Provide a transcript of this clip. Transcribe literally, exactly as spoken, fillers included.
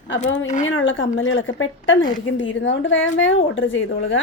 അപ്പം ഇങ്ങനെയുള്ള കമ്മലുകളൊക്കെ പെട്ടെന്നായിരിക്കും തീരുന്നത്. അതുകൊണ്ട് വേഗം വേഗം ഓർഡർ ചെയ്തോളുക.